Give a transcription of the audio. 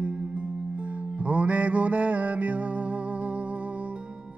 보내고 나면.